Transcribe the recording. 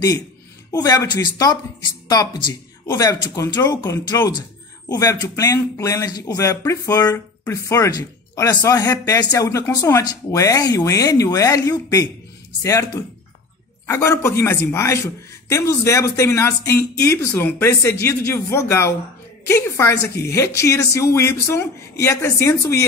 D. O verbo to stop, stopped. O verbo to control, controlled. O verbo to plan, planned. O verbo prefer, preferred. Olha só, repete a última consoante. O R, o N, o L e o P, certo? Agora, um pouquinho mais embaixo, temos os verbos terminados em Y, precedido de vogal. O que que faz aqui? Retira-se o Y e acrescenta-se o